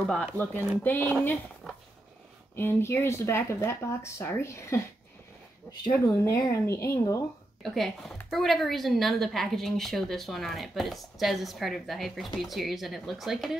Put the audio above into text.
Robot looking thing. And here's the back of that box, sorry. Struggling there on the angle. Okay, for whatever reason, none of the packaging show this one on it, but it says it's part of the Hyperspeed series and it looks like it